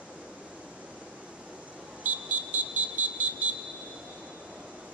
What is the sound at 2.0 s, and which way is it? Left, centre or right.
Vehicle, right.